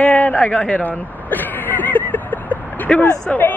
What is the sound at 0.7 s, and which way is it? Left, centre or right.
Vehicle, left.